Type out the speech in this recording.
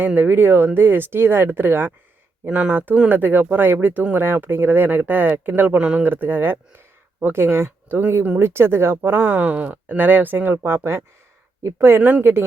இந்த வீடியோ வந்து ஸ்டீ தான் எடுத்திருக்கான். ஏன்னா நான் தூங்குனதுக்கு அப்புறம் எப்படி தூங்குறேன் அப்படிங்கிறத என்கிட்ட கிண்டல் பண்ணணுங்கிறதுக்காக. ஓகேங்க, தூங்கி முழிச்சதுக்கு அப்புறம் நிறைய விஷயங்கள் பார்ப்பேன். இப்போ என்னன்னு கேட்டிங்க.